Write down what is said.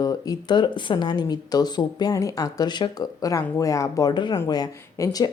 इतर सणानिमित्त सोप्या आणि आकर्षक रांगोळ्या, बॉर्डर रांगोळ्या यांचे.